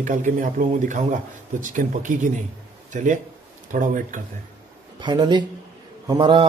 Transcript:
निकाल के मैं आप लोगों को दिखाऊंगा तो चिकन पकी कि नहीं। चलिए थोड़ा वेट करते हैं। फाइनली हमारा।